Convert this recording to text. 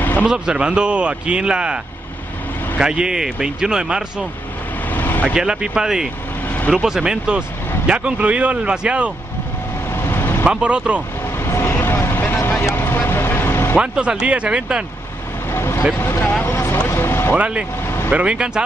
Estamos observando aquí en la calle 21 de marzo, aquí a la pipa de Grupo Cementos. Ya concluido el vaciado. Van por otro. Sí, pues apenas llevamos 4 apenas. ¿Cuántos al día se aventan? Pues trabajo unos 8. Órale, pero bien cansado.